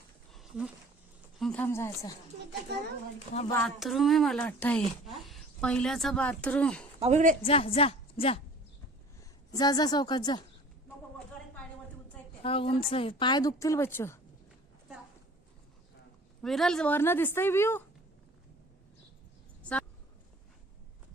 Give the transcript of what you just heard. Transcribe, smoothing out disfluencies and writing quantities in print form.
थांब, जायचं. हा बाथरूम आहे मला वाटतं हे पहिल्याचा बाथरूम. जा जा जा जा जा, चौकात जा. हा उंच आहे, पाय दुखतील बच्चू. विरल, वरनं दिसतंय व्ह्यू.